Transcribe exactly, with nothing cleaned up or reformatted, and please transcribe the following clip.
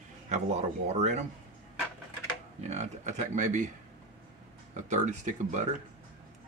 Have a lot of water in them. Yeah, I, I take maybe a thirty stick of butter.